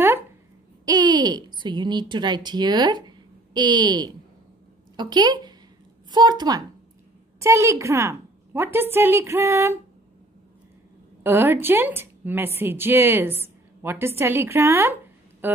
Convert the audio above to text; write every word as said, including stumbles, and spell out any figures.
A. So you need to write here A. Okay. Fourth one, telegram. What is telegram? Urgent messages. What is telegram?